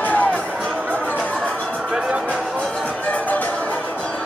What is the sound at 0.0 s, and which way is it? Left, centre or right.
Music, left.